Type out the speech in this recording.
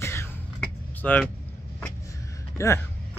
So yeah.